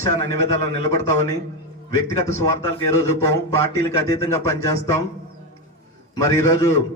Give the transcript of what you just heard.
అన్ని విధాలా నిలబడతామని, వ్యక్తిగత స్వార్థాలకు ఏ రోజు పోం, పార్టీలకు అతీతంగా పనిచేస్తాం. మరి ఈరోజు.